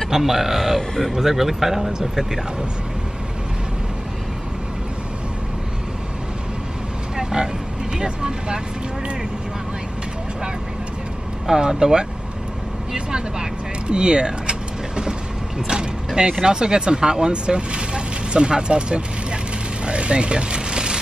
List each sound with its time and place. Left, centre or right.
0.1 s speech: centre
0.7 s speech: centre
1.1 s speech: centre
7.2 s vehicle: centre
8.0 s vehicle: right
11.4 s speech: right
13.8 s vehicle: right
15.6 s speech: right
19.9 s a sound: right